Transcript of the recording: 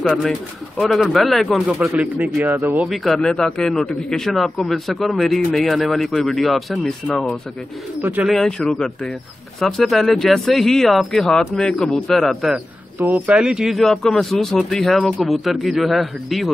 कर लें और अगर बेल आइकॉन के ऊपर क्लिक नहीं किया तो वो भी कर लें ताकि नोटिफिकेशन आपको मिल सके और मेरी नई आने वाली कोई वीडियो आपसे मिस ना हो सके। तो चलिए आइए शुरू करते हैं। सबसे पहले जैसे ही आपके हाथ में कबूतर आता है तो पहली चीज़ जो आपको महसूस होती है वो कबूतर की जो है हड्डी।